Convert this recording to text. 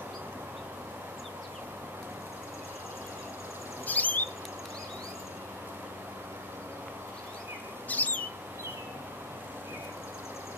(no speech)